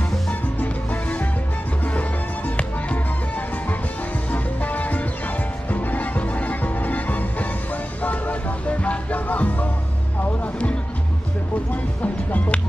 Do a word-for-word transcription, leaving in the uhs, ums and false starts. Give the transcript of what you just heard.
Ahora sí, se formó el salsatón.